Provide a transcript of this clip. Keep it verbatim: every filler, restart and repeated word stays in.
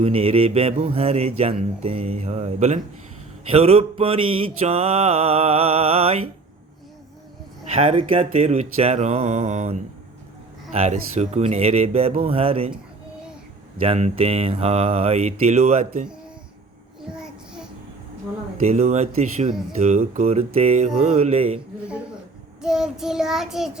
সুকুনের ব্যবহারে জানতে হয়। বলেন, হরফ পরিচয়, হারকাতের উচ্চারণ আর সুকুনের ব্যবহার জানতে হয়। তিলওয়াত, তেলাওয়াত শুদ্ধ করতে হলে।